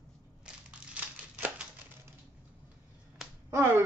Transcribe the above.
All right, we've